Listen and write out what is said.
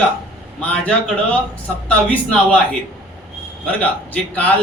माझ्याकडं 27 नावं आहेत बरं का, जे काल.